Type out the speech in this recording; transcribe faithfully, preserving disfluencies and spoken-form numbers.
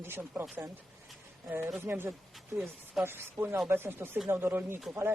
pięćdziesiąt procent. Rozumiem, że tu jest wasza wspólna obecność, to sygnał do rolników, ale